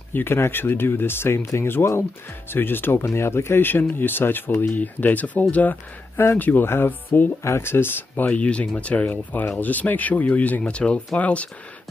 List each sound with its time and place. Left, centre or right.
0.1 s speech: left